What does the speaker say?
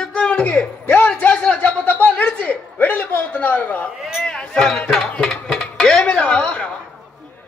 విక్రమునికి నేను చేసిన జబ్బ తప్ప నిడిచి వెడలిపోతున్నారు. విశ్వామిత్ర, ఏమిరా?